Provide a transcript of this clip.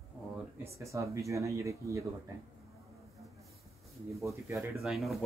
और इसके साथ भी जो है ना ये देखिए ये दुपट्टा है, ये बहुत ही प्यारे डिज़ाइन और।